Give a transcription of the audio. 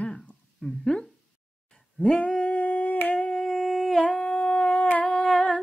Now. Me.